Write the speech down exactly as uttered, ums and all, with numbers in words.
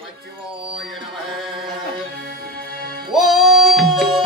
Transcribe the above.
சிவாய நம. ஓ.